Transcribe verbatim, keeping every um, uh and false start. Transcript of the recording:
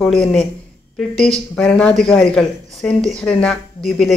നെപ്പോളിയനെ British ഭരണാധികാരികൾ saint Helena ദ്വീപിലേക്ക്.